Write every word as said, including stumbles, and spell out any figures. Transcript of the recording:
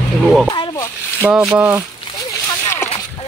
ลวก บอบอ